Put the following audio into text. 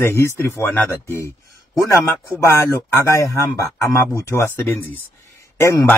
A history for another day. Kunamakhubalo akayehamba amabutho ewasebenzisa engiba.